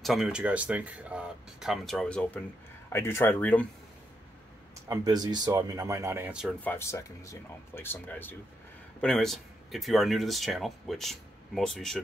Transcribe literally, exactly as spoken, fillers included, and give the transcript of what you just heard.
Tell me what you guys think. Uh, comments are always open. I do try to read them. I'm busy, so I mean, I might not answer in five seconds, you know, like some guys do. But anyways, if you are new to this channel, which most of you should